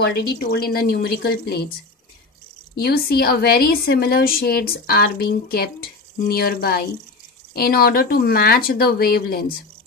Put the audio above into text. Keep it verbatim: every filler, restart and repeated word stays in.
Already told in the numerical plates. You see a very similar shades are being kept nearby in order to match the wavelengths.